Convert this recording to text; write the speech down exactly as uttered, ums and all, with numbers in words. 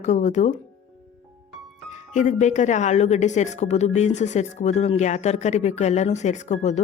ಹಾಕೋಬೋದು. ಇದಕ್ಕೆ ಬೇಕಾದ್ರೆ ಆಲೂಗಡ್ಡೆ ಸೇರಿಸ್ಕೋಬೋದು, ಬೀನ್ಸು ಸೇರಿಸ್ಕೋಬೋದು, ನಮ್ಗೆ ಯಾವ ತರಕಾರಿ ಬೇಕು ಎಲ್ಲನೂ ಸೇರಿಸ್ಕೋಬೋದು.